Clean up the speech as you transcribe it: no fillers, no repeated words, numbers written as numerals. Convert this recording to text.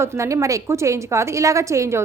అవుతుందండి, మరి ఎక్కువ చేంజ్ కాదు, ఇలాగ చేంజ్ అవుతుంది.